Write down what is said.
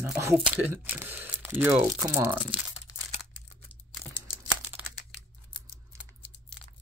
Open. Yo, come on.